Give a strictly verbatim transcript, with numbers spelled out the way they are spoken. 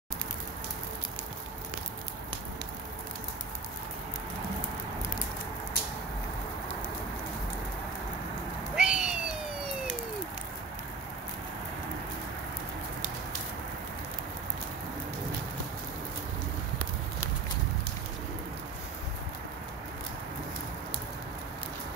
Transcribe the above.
(no speech)